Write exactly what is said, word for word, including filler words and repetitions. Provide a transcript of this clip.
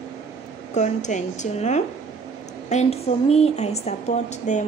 content, you know. And for me, I support them.